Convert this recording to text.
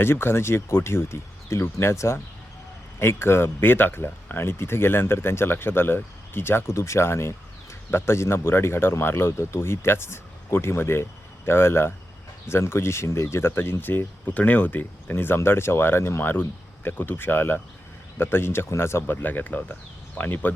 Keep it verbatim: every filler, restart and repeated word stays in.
नजीब खानाची एक कोठी होती, ती लुटण्याचा एक अ, बेत आखला आणि तिथे गेल्यानंतर त्यांच्या लक्षात आलं की ज्या कुतुबशहाने दत्ताजींना बुराडी घाटावर मारलं होतं, तोही त्याच कोठीमध्ये आहे. त्यावेळेला जनकोजी शिंदे, जे दत्ताजींचे पुतणे होते, त्यांनी जमदाडच्या वाराने मारून त्या कुतुबशहाला दत्ताजींच्या खुनाचा बदला घेतला होता. पानिपत.